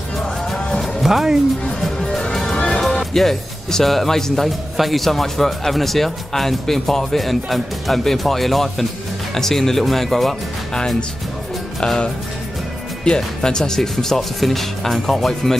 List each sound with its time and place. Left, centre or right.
1.0 s speech: centre
1.8 s music: centre
3.0 s a man's voice: centre
11.8 s speech: centre